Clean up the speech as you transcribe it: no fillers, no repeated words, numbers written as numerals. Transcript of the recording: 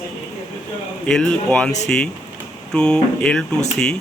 L1C to L2C।